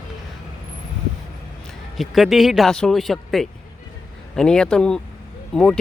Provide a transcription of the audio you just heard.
ही कधीही ढासळू शकते आणि यातून मोठी.